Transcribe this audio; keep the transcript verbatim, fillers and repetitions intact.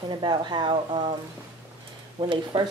About how um, when they first.